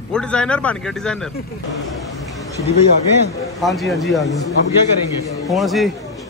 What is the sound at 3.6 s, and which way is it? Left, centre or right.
Speech, centre.